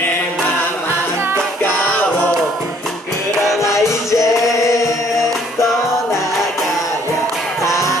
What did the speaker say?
맘 안타까워. 그러나 이제 떠나가야.